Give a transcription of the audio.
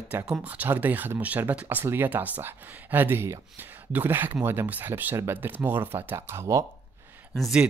تاعكم، خاطش هكذا يخدموا الشربات الأصلية تاع الصح. هذه هي. دوك نحكموا هذا مستحلب الشربات، درت مغرفه تاع قهوة، نزيد.